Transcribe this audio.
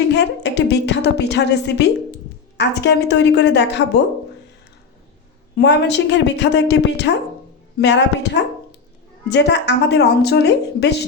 সিংহের একটি বিখ্যাত পিঠার রেসিপি আজকে আমি তৈরি করে দেখাবো। ময়মনসিংহের বিখ্যাত একটি পিঠা মেরা পিঠা, যেটা আমাদের অঞ্চলে বেশ